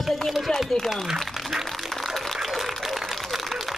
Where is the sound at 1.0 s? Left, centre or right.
Centre.